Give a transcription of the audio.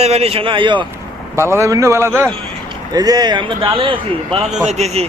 শোনা আইয়ো। বালা যাবেন না বালাতে? এই যে আমরা ডালে আছি, বালাতে যাইতেছি।